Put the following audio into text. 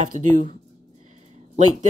to do late.